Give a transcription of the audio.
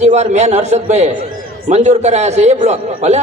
વાર મેન હર્ષદભાઈ મંજૂર કરાયા છે એ બ્લોક ભલે.